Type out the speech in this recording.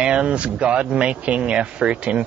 Man's God-making effort in